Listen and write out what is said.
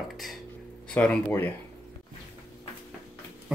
So I don't bore you.